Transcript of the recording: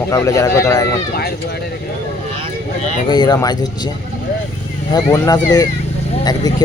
মোকাবিলা যারা করে তারা একমাত্র বুঝে। দেখো এরা মাছ ধরছে। হ্যাঁ, বন্যা আসলে একদিকে।